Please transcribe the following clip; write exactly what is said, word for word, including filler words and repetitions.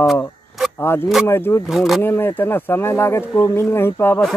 आदमी मजदूर ढूंढने में इतना समय लागत को मिल नहीं पावत।